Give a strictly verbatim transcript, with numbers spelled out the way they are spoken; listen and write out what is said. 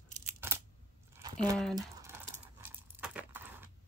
And